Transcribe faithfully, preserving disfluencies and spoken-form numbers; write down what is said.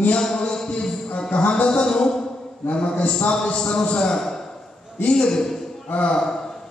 Niya collective uh, kahanda tano na maka-establish tano sa inged uh,